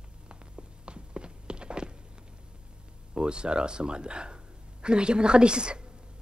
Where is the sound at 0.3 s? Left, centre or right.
Right.